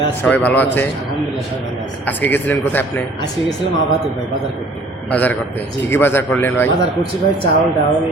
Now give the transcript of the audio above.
সবাই ভালো আছে? আলহামদুলিল্লাহ, সবাই ভালো আছে। আজকে গেছিলেন কোথায় আপনি? আজকে গেছিলাম আভাতে ভাই, বাজার করতে। বাজার করতে। কি কি বাজার করলেন ভাই? বাজার করছি ভাই, চাউল ডাউল।